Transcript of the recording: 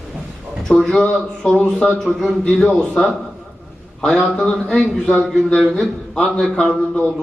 Çocuğa sorulsa, çocuğun dili olsa hayatının en güzel günlerinin anne karnında olduğunu.